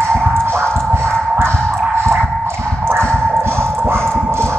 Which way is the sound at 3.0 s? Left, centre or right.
Centre.